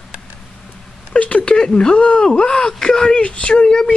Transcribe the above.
Mr. Kitten, hello! Oh, God, he's shooting at me.